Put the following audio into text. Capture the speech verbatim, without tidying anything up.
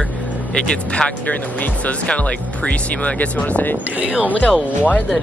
It gets packed during the week, so this is kind of like pre-SEMA, I guess you want to say. Damn, look how wide that